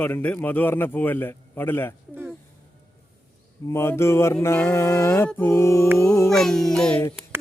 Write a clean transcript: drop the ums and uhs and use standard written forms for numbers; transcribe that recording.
പാടുണ്ട്. മധുവർണ്ണ പൂവല്ലേ പാടില്ലേ? മധുവർണ്ണ പൂവല്ലേ.